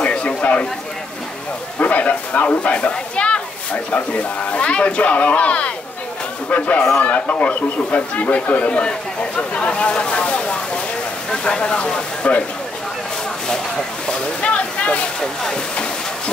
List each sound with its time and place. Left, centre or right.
0.0 s a sound: left
1.8 s speech: left
9.4 s a sound: left
11.2 s speech: left
14.0 s speech: left
15.1 s speech: centre